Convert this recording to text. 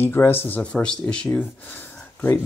Egress is the first issue. Great.